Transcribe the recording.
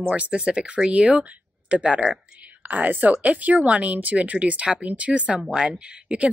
More specific for you, the better. So if you're wanting to introduce tapping to someone, you can